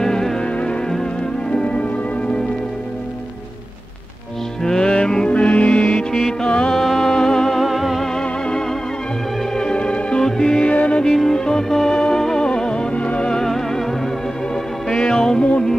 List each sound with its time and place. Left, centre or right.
0.0 s music: centre
0.4 s music: left
4.6 s music: centre
5.3 s music: left
6.7 s music: centre
8.1 s music: centre
9.6 s organ: left
10.2 s music: centre
10.7 s music: left
11.3 s music: centre
13.3 s music: centre